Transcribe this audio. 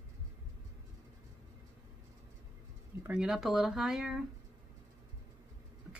Bring it up a little higher.